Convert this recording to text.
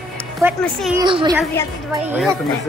På ett museum, jag vet inte vad det heter.